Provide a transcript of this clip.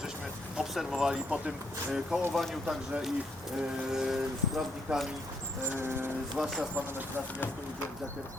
Żeśmy obserwowali po tym kołowaniu także i z prawnikami, zwłaszcza z panem mecenasem Jackiem Urzędziakiem.